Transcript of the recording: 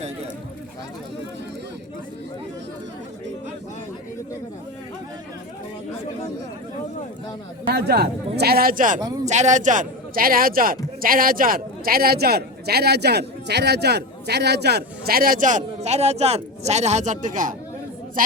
হাজার, 4000, 4000, 4000, 4000, 4000, 4000, 4000, 4000, 4000, 4000, 4000 টাকা।